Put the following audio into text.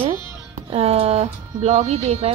Blog ही देख रहा है।